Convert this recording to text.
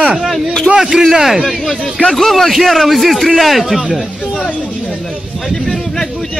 Кто стреляет? Какого хера вы здесь стреляете, блядь? А теперь вы, блядь, будете.